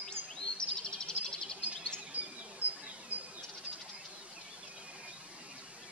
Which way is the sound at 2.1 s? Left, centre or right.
Right.